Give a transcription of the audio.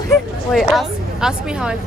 Wait, ask me how I